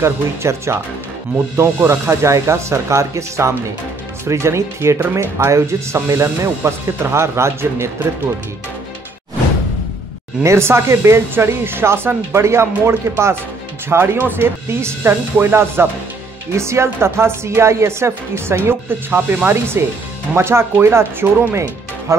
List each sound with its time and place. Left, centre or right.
0.0 s speech: right
7.0 s a woman's voice: right
10.4 s a woman's voice: right
13.8 s speech: right
16.5 s a woman's voice: right
19.4 s a woman's voice: right